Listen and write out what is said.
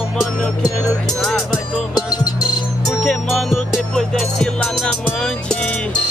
Mano, eu quero que cê vai tomar no... Porque, mano, depois desce lá na Mandi.